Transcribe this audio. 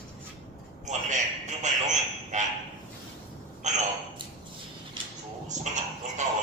งวดแรกยังไม่ลงกะ มันออก 0 09